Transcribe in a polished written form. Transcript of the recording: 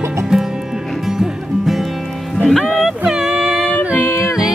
My family.